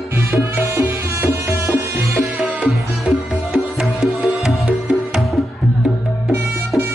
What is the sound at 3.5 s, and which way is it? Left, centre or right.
Music, centre.